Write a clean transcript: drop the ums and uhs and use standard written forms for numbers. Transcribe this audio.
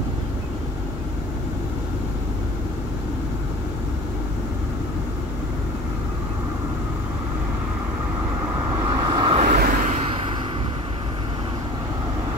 (no speech)